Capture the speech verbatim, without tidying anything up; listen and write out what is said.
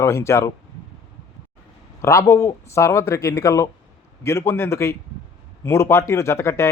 నిర్వహించారు. రాబోవు సార్వత్రిక ఎన్నికల్లో గెలుపొందేందుకై మూడు పార్టీలు జతకట్టాయి.